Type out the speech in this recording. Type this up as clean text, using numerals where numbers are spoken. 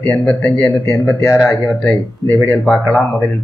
885, 886 ஆகியவற்றை இந்த வீடியோவில் பார்க்கலாம். முதலில்.